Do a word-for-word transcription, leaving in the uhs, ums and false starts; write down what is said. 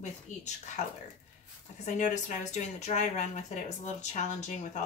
with each color, because I noticed when I was doing the dry run with it, it was a little challenging with all